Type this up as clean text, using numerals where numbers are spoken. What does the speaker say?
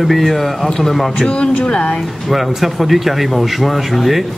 Be out on the market? June, July. Voilà, donc c'est un produit qui arrive en juin, juillet.